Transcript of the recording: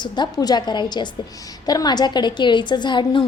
सुद्धा पूजा करायची असते. तर माझ्याकडे केळीचं झाड नव्हतं.